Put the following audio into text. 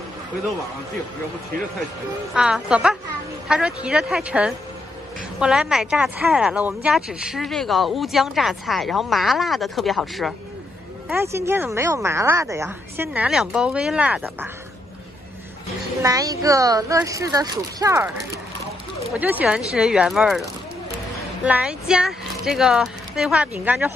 回头网上订，要不提着太沉。啊，走吧。他说提着太沉。我来买榨菜来了，我们家只吃这个乌江榨菜，然后麻辣的特别好吃。哎，今天怎么没有麻辣的呀？先拿2包微辣的吧。来一个乐事的薯片儿，我就喜欢吃原味儿的。来加这个威化饼干，这。